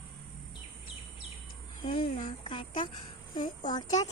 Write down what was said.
Kata.